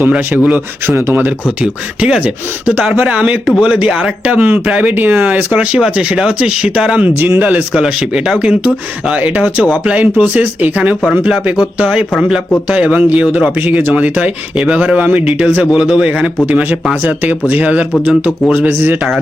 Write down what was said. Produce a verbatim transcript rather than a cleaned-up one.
তোমরা সেগুলো শুনে তোমাদের ক্ষতি হোক, ঠিক আছে? তো তারপরে আমি একটু বলে দিই, আর একটা প্রাইভেট স্কলারশিপ আছে, সেটা হচ্ছে সীতারাম জিন্দাল স্কলারশিপ। এটাও কিন্তু আহ, এটা হচ্ছে অফলাইন প্রসেস। এখানেও form fill up করতে হয়, form fill up করতে হয় এবং গিয়ে ওদের অফিসে গিয়ে জমা দিতে হয়। এ ব্যাপারেও আমি ডিটেলসে বলে দেবো। এখানে প্রতি মাসে পাঁচ হাজার থেকে পঁচিশ হাজার পর্যন্ত কোর্স বেসিসে টাকা।